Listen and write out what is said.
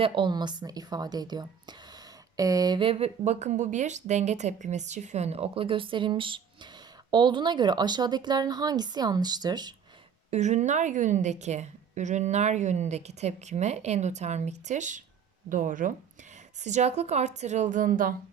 Olmasını ifade ediyor. Ve bakın bu bir denge tepkimesi, çift yönlü okla gösterilmiş. Olduğuna göre aşağıdakilerin hangisi yanlıştır? Ürünler yönündeki tepkime endotermiktir. Doğru. Sıcaklık arttırıldığında.